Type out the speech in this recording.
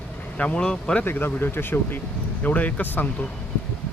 त्यामुळं परत एकदा व्हिडिओच्या शेवटी एवढं एकच सांगतो.